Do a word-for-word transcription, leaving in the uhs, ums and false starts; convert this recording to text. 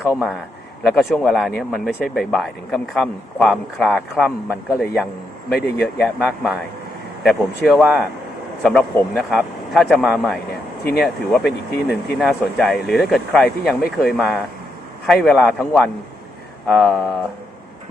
เข้ามา แล้วก็ช่วงเวลานี้มันไม่ใช่บ่ายๆถึงค่ำๆความคลาคล่ำมันก็เลยยังไม่ได้เยอะแยะมากมาย แต่ผมเชื่อว่าสำหรับผมนะครับ ถ้าจะมาใหม่เนี่ยที่เนี่ยถือว่าเป็นอีกที่หนึ่งที่น่าสนใจ หรือถ้าเกิดใครที่ยังไม่เคยมา ให้เวลาทั้งวัน เอ่อ